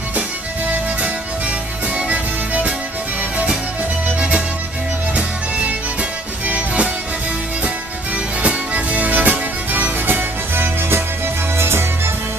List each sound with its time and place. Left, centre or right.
2.0 s music: right
5.1 s music: right
8.4 s music: right